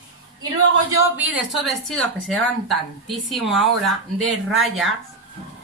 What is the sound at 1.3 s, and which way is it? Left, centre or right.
Speech, centre.